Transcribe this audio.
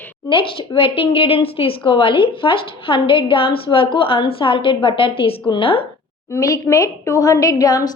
Next wet ingredients తీసుకోవాలి. First 100 grams వరకు unsalted butter తీసుకున్నా. Milk made 200 grams.